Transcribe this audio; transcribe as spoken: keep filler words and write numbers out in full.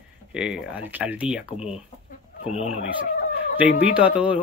eh, al, al día, como, como uno dice. Le invito a todos.